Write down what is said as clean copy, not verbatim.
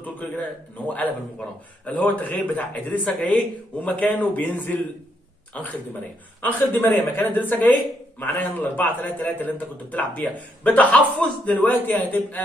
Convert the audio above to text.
تقول كده ان هو قلب المباراة، اللي هو التغيير بتاع ادريسا جاية ومكانه بينزل انخيل دي ماريا. انخيل دي ماريا مكان ادريسا جاية معناها ان ال 4-3-3 اللي انت كنت بتلعب بيها بتحفظ دلوقتي هتبقى.